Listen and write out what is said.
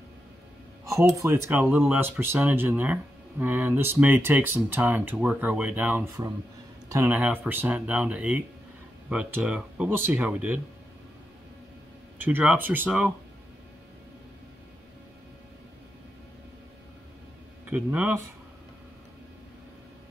Hopefully it's got a little less percentage in there, and this may take some time to work our way down from 10.5% down to 8, but we'll see how we did. 2 drops or so. Good enough.